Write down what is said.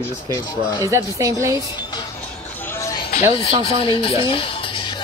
Just came from. Is that the same place? That was the song that you were singing?